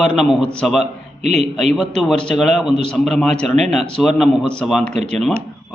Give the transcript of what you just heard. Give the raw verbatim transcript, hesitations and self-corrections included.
ಸುವರ್ಣ ಮಹೋತ್ಸವ. ಇಲ್ಲಿ ಐವತ್ತು ವರ್ಷಗಳ ಒಂದು ಸಂಭ್ರಮಾಚರಣೆಯನ್ನು ಸುವರ್ಣ ಮಹೋತ್ಸವ ಅಂತ ಕರಿತೀವಿ ನಾವು.